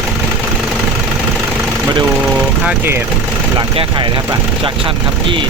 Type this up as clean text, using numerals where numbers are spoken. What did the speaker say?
มาดูค่าเกจหลังแก้ไขนะครับ traction ครับ